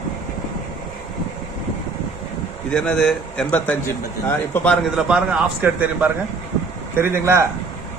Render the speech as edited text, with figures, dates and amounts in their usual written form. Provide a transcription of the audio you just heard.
இது என்னது? 85. இப்ப பாருங்க, இதுல பாருங்க, ஆஃப் ஸ்கர்ட் தெரியும் பாருங்க, தெரியுதுங்களா?